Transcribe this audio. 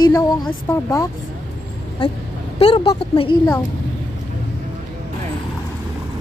Ilaw ang Starbucks. Ay, pero bakit may ilaw?